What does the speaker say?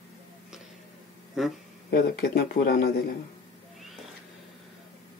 ये तो कितना पुराना दिले बा।